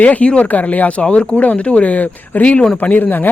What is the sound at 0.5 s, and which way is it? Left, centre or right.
Speech, left.